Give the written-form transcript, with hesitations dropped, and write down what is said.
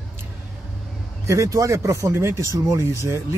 Eventuali approfondimenti sul Molise li